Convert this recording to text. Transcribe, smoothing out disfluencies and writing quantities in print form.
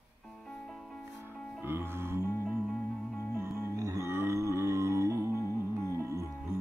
(no speech)